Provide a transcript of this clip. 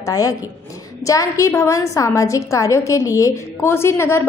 बताया कि जानकी भवन सामाजिक कार्यों के लिए कोसीनगर।